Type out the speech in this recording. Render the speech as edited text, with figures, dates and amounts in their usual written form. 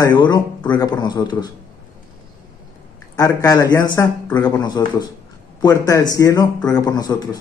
De oro, ruega por nosotros. Arca de la Alianza, ruega por nosotros. Puerta del cielo, ruega por nosotros.